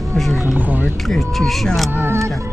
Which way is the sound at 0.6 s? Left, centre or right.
Right.